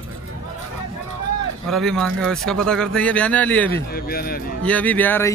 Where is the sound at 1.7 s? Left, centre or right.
Centre.